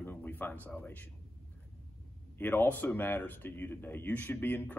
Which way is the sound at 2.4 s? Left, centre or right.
Left.